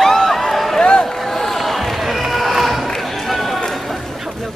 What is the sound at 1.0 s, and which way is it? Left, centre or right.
Run, centre.